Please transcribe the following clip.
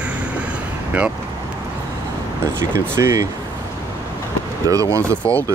Yep. As you can see, they're the ones that folded.